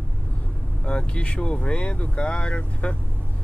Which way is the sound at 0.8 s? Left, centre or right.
Left.